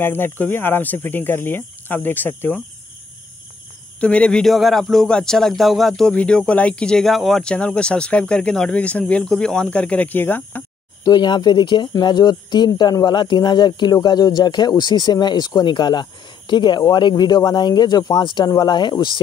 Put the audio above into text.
Magnet को भी आराम से फिटिंग कर लिए, आप देख सकते हो। तो मेरे वीडियो अगर आप लोगों को अच्छा लगता होगा तो वीडियो को लाइक कीजिएगा और चैनल को सब्सक्राइब करके नोटिफिकेशन बेल को भी ऑन करके रखिएगा। तो यहाँ पे देखिए मैं जो 3 टन वाला 3000 किलो का जो जैक है उसी से मैं इसको निकाला, ठीक है। और एक वीडियो बनाएंगे जो 5 टन वाला है उससे।